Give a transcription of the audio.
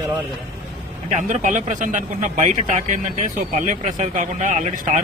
తెలవాలి కదా. అంటే అందరూ పల్లవి ప్రశాంత్ అనుకుంటున్నా, బయట టాక్ ఏంటంటే సో పల్లవి ప్రశాంత్ కాకుండా ఆల్రెడీ స్టార్.